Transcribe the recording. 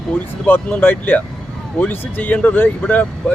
പോലീസിന്റെ ഭാഗത്തുനിന്ന് ഉണ്ടായിട്ടില്ല. പോലീസ് ചെയ്യേണ്ടത് ഇവിടെ